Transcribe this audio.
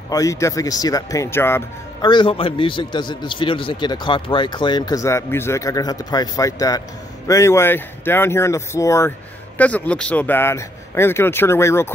Oh, you definitely can see that paint job. I really hope my music doesn't, this video doesn't get a copyright claim because that music, I'm gonna have to probably fight that. But anyway, down here on the floor, doesn't look so bad. I'm just gonna turn away real quick.